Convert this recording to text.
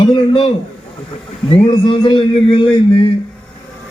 డబ్బులు ఉండవు. 3 సంవత్సరాలు 8 నెలలు అయింది.